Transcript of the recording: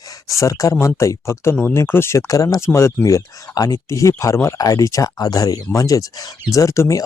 सरकार म्हणतंय फक्त नोंदणीकृत शेतकऱ्यांनाच मदत मिळेल आणि तीही फार्मर IDच्या आधारे. म्हणजेच जर तुम्ही